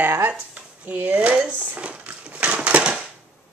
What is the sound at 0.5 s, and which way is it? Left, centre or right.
Dishes, right.